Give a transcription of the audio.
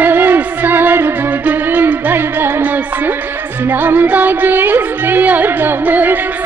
Sar bugün bayram olsun, sinamda gizli yaramı.